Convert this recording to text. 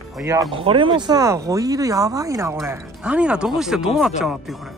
いや、これもさ、ホイールやばいな、これ。何がどうしてどうなっちゃうのっていう、これ。